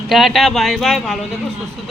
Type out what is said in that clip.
Tata, bye bye, ভালো থেকো, সুস্থ।